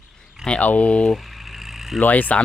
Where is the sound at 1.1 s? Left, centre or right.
Centre.